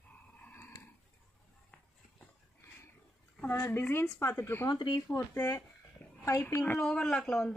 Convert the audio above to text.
அதோட டிசைன்ஸ் பார்த்துட்ருக்கோம். 3/4 பைப்பிங் ஓவர்லாக்கில் வந்து.